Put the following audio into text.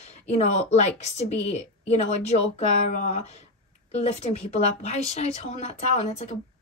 you know, likes to be, you know, a joker or lifting people up. Why should I tone that down? It's like a